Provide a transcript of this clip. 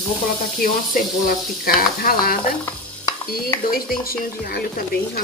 Vou colocar aqui uma cebola picada, ralada, e dois dentinhos de alho também.